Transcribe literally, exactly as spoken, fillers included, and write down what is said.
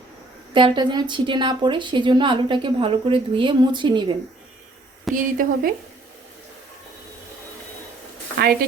তেলটা যেন ছিটে না পড়ে সেজন্য আলুটাকে ভালো করে ধুয়ে মুছে নেবেন। দিয়ে দিতে হবে। আর এটা।